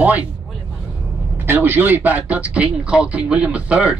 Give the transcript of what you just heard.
Coin. And it was really by a Dutch king called King William III.